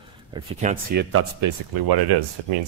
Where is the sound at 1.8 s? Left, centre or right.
Right.